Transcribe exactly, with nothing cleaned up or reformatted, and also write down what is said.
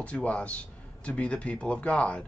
To us to be the people of God.